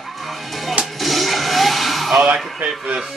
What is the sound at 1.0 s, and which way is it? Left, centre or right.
Music, centre.